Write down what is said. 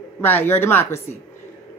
Right, you're a democracy.